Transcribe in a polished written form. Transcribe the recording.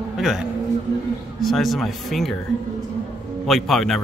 Look at that. Size of my finger. Well, you probably never